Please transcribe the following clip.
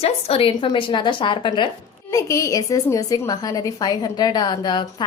Just ஒரு இன்ஃபர்மேஷனாக தான் share பண்ணுறேன். இன்னைக்கு SS music Mahanadi 500 அந்த.